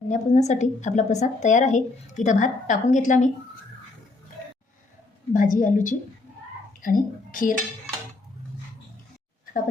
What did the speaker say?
कन्यापूजनासाठी आपला प्रसाद तयार आहे. इथं भात टाकून घेतला मी, भाजी आलूची आणि खीर. आता आपण.